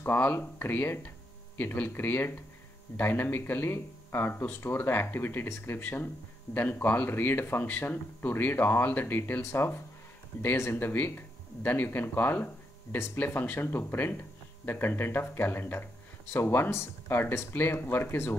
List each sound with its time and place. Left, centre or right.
0.0 s speech: left